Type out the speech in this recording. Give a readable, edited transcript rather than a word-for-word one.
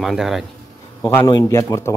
দেখরানি। ওখানো ইন্ডিয়াত বর্তমান।